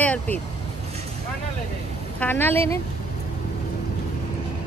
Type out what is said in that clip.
अर्पित? खाना लेने।